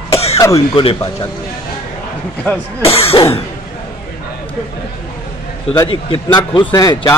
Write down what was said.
अब इनको नहीं पहचानते। सुधा जी कितना खुश हैं?